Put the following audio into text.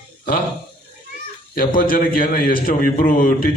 ಹಾಂ, 70 ಜನಕ್ಕೆ ಏನೋ ಎಷ್ಟು ಇಬ್ಬರು ಟೀಚರ್.